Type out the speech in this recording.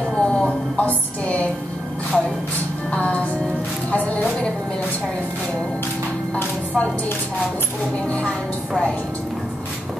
More austere coat, has a little bit of a military feel. The front detail has all been hand frayed.